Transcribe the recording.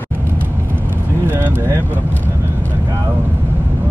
Sí, deben de, pero pues en el mercado.